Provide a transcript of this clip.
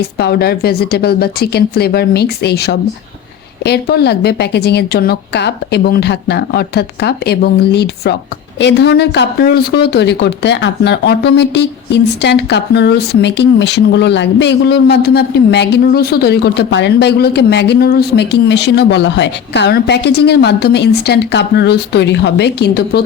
Powder, vegetable বা chicken flavour mix এইসব। এরপর লাগবে প্যাকেজিংয়ের জন্য কাপ এবং ঢাকনা, অর্থাৎ কাপ এবং লিড ফ্রক। এ ধরনের কাপ নুডলসগুলো তৈরি করতে আপনার automatic instant cup noodles making মেশিনগুলো লাগবে। এগুলোর মাধ্যমে আপনি ম্যাগি নুডলসও তৈরি করতে পারেন বা এগুলোকে Maggi noodles making মেশিনও বলা হয়, কারণ প্যাকেজিংয়ের মাধ্যমে instant cup noodles তৈরি হবে, কিন্তু।